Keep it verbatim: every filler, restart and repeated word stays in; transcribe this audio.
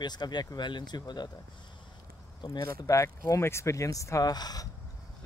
का भी इक्विवेलेंसी हो जाता है। तो मेरा तो back home experience था।